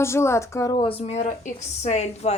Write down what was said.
Жилетка розмір XL.